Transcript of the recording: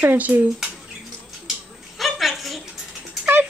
Frenchie. Hi,